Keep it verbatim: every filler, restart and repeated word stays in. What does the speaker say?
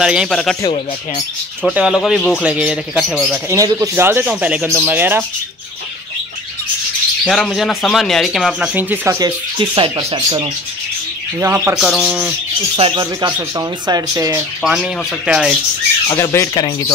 यहीं पर इकट्ठे हुए बैठे हैं। छोटे वालों को भी भूख लगी है, ये देखिए इकट्ठे हुए बैठे। इन्हें भी कुछ डाल देता हूँ पहले गंदम वगैरह। यार मुझे ना समझ नहीं आ रही कि मैं अपना फिंचिस का केस किस साइड पर सेट करूँ। यहाँ पर करूँ, इस साइड पर भी कर सकता हूँ, इस साइड से पानी हो सकता है अगर वेट करेंगी तो।